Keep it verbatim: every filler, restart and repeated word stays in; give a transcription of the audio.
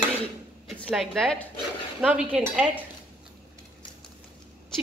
It's like that. Now we can add.